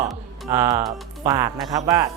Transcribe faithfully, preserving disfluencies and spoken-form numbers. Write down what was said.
อ่าฝากนะครับว่า